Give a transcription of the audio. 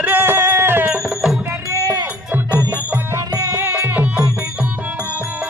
சுடரே சுடரின் தொடரே.